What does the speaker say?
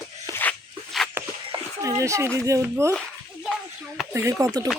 এই যে সিঁড়ি দিয়ে উঠবো, দেখি কতটুকু।